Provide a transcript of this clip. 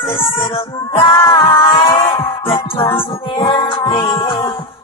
This little light that dwells within me.